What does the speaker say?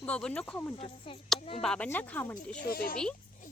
बाबांना खा म्हणतो, बाबांना खा म्हणते. Show baby.